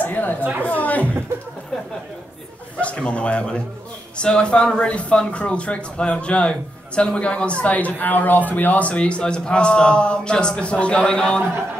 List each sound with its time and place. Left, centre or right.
0.0 s a sound: left
0.4 s a woman's voice: right
0.7 s speech: left
2.8 s a man's voice: left
7.7 s a man's voice: left; by 11.4 s centre